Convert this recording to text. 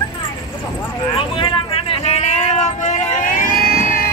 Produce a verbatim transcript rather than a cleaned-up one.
บอกมือให้รำนั้นหน่อย เร็วๆบอกมือเลย